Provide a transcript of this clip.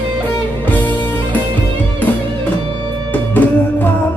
เมื่อความ